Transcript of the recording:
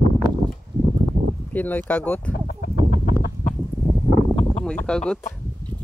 Pilnuj kogut. Mój kogut.